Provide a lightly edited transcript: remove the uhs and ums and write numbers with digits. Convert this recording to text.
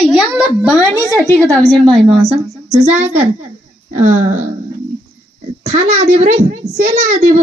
य्हाङला बानी चा तिग तबा जिन्बा हिन्बा भिसम जजाकर थाला आदेबो रे, सेला आदेबो।